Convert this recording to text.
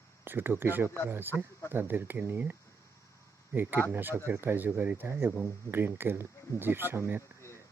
ছোট কৃষকরা আছে তাদেরকে নিয়ে এই কীটনাশকের কার্যকারিতা এবং গ্রিন কেল জিপসামের।